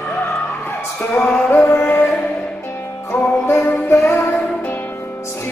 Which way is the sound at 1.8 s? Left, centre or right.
Left.